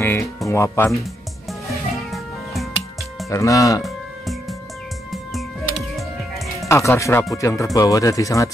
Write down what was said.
Penguapan, karena akar serabut yang terbawah tadi sangat